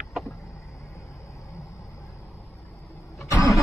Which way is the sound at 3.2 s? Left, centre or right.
Left.